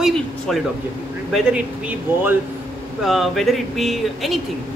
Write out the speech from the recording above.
भी solid object, whether it be wall, whether it be anything.